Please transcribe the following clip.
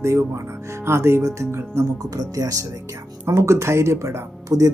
ദൈവമാണ്. ആ ദൈവത്തിങ്കൽ നമുക്ക് പ്രത്യാശ വയ്ക്കാം, നമുക്ക് ധൈര്യപ്പെടാം. പുതിയ.